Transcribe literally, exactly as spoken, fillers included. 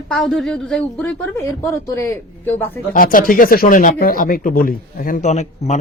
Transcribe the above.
পাও ধরে দুজাই উপরে পড়বে, এরপরও তোরে কেউ বাঁচাইতে। আচ্ছা ঠিক আছে, শোনেন আপনার, আমি একটু বলি, এখানে তো অনেক মানুষ।